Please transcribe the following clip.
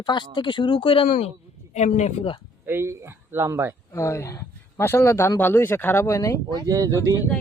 পাশ থেকে শুরু কইরা নি এমনি পুরা এই লাম্বায়। মাশাআল্লাহ, ধান ভালো হয়েছে, খারাপ হয় নাই। ওই যে যদি।